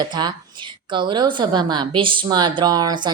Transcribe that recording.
તથા કૌરવ સભામાં ભીષ્મ, દ્રોણ,